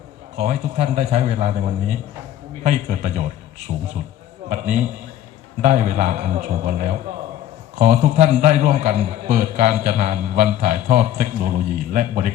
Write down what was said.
ขอให้ทุกท่านได้ใช้เวลาในวันนี้ ให้เกิดประโยชน์สูงสุด บัดนี้ ได้เวลาอันสมควรแล้ว ขอทุกท่านได้ร่วมกันเปิดการจัดงานวันถ่ายทอดเทคโนโลยีและบริ